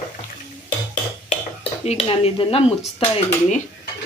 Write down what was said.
ಈಗ ನಾನು ಇದನ್ನು ಮುಚ್ತಾ ಇದ್ದೀನಿ.